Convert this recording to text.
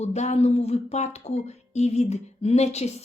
У даному випадку і від нечисті.